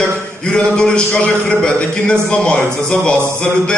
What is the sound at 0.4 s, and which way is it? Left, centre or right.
A man's voice, centre.